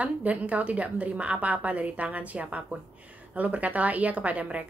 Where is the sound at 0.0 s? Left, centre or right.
Right.